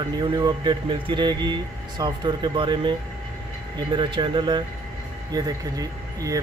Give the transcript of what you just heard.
New new update मिलती रहेगी software के बारे में। ये मेरा चैनल है, ये देखें जी, ये।